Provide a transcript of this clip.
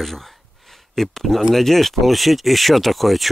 И надеюсь получить еще такое чудо.